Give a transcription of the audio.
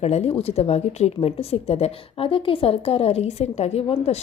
ಉಚಿತವಾಗಿ ಟ್ರೀಟ್ಮೆಂಟು ಸಿಗ್ತದೆ. ಅದಕ್ಕೆ ಸರ್ಕಾರ ರೀಸೆಂಟಾಗಿ ಒಂದಷ್ಟು.